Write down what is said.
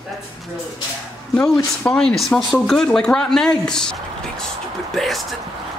That's really bad. No, it's fine. It smells so good, like rotten eggs. You big stupid bastard.